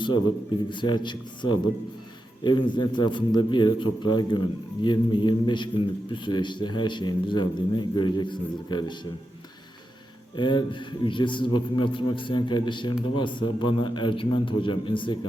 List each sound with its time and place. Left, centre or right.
0.7 s a man's voice: centre
10.3 s a man's voice: centre